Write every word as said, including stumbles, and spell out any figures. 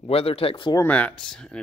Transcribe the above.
WeatherTech floor mats. And